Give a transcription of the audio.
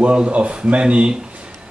World of many.